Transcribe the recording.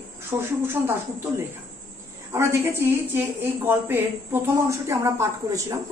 শশিভূষণ দাশগুপ্তর লেখা। আমরা দেখেছি যে এই গল্পের প্রথম অংশটি আমরা পাঠ করেছিলাম।